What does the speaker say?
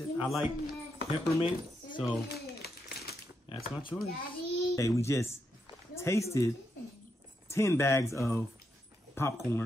I like peppermint, so that's my choice. Hey, we just tasted 10 bags of popcorn.